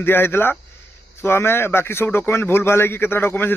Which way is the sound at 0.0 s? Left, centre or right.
Left.